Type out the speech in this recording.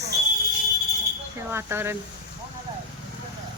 हे वातावरण.